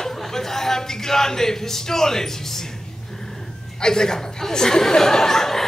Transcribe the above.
But I have the grande pistoles, you see. I take off my pants.